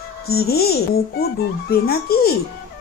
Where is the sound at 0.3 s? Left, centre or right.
Left.